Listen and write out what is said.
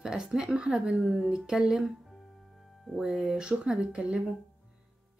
فأثناء ما إحنا بنتكلم وشيوخنا بيتكلموا.